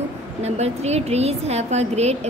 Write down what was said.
Number 3, trees have a great